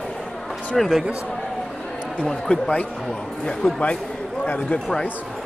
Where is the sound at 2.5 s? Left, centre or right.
Left.